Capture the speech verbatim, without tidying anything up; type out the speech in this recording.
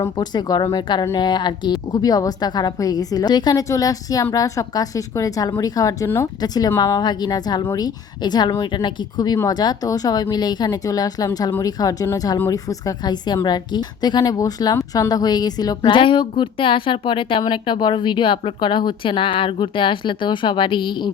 পড়ছে, গরমের কারণে আর কি খুবই অবস্থা খারাপ হয়ে গেছিল। তো এখানে চলে আসছি আমরা সব কাজ শেষ করে ঝালমুড়ি খাওয়ার জন্য। এটা ছিল মামা ভাগিনা ঝালমুড়ি, এই ঝালমুড়িটা নাকি খুবই মজা। তো সবাই মিলে এখানে চলে আসলাম ঝালমুড়ি খাওয়ার জন্য। ঝালমুড়ি ফুচকা খাইছি আমরা আর কি। তো এখানে বসলাম, সন্ধ্যা হয়ে গেছিল প্রায়। যাই হোক, ঘুরতে আসার পরে তেমন একটা বড় ভিডিও আপলোড করা হচ্ছে না। আর ঘুরতে আসলে তো সবারই।